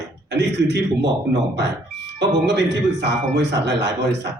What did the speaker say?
อันนี้คือที่ผมบอกคุณหน่องไป เพราะผมก็เป็นที่ปรึกษาของบริษัทหลาย ๆ บริษัท